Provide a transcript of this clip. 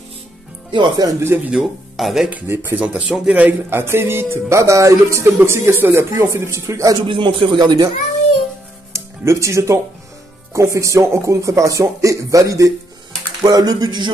Et on va faire une deuxième vidéo avec les présentations des règles. À très vite, bye bye. Le petit unboxing, est-ce qu'il n'y a plus? On fait des petits trucs. Ah, j'ai oublié de vous montrer, regardez bien. Le petit jeton confection en cours de préparation est validé. Voilà le but du jeu.